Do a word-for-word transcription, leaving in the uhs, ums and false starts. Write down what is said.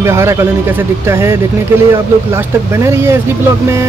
हारा कॉलोनी कैसे दिखता है देखने के लिए आप लोग लास्ट तक बने रहिए S D blog में।